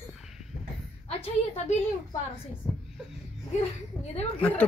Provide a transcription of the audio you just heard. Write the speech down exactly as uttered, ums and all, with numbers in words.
अच्छा, ये तभी नहीं उठ पा रहा सही से। गिर, ये देखो गिर। तो।